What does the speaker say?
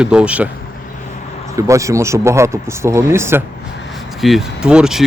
Довше. Бачимо, що багато пустого місця. Такий творчий.